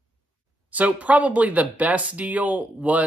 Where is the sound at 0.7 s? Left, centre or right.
Right.